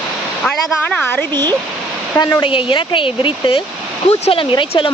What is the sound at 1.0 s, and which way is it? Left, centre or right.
Speech, left.